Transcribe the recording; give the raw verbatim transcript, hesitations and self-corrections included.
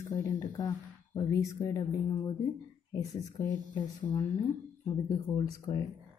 ஸ்கொயர்டுன்னு இருக்கா? இப்போ we squared அப்படிங்கும்போது S square plus ஒன்று, அதுக்கு ஹோல் ஸ்கொயர்.